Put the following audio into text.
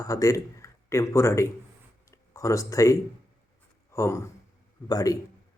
তাহাদের টেম্পোরারি, ক্ষণস্থায়ী, হোম, বাড়ি।